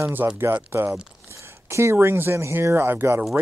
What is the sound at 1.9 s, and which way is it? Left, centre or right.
Speech, right.